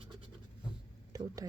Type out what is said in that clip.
Tutaj.